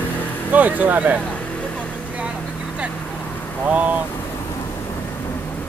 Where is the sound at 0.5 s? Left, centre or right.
Right.